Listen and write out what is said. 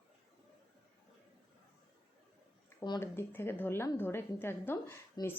কোমরের দিক থেকে ধরলাম, ধরে কিন্তু একদম নিচ।